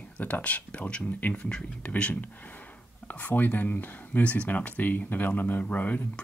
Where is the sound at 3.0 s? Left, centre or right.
Left.